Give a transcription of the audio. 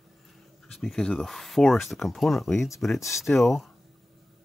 just because of the force the component leads, but it's still